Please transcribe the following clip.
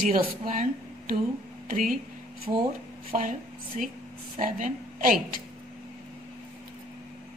Zeros. 1, 2, 3, 4, 5, 6, 7, 8.